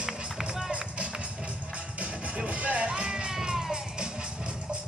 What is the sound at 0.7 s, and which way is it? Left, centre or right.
Music, right.